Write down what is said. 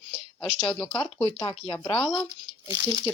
Ще одну картку, і так я брала, тільки.